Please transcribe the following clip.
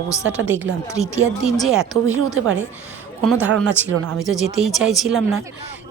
অবস্থাটা দেখলাম, তৃতীয়ার দিন যে এত ভিড় হতে পারে কোনো ধারণা ছিল না। আমি তো যেতেই চাইছিলাম না।